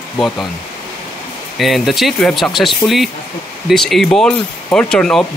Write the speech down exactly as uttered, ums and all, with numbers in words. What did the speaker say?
button. And that's it. We have successfully disabled or turned off.